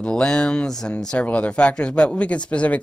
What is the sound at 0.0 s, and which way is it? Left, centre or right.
Speech, centre.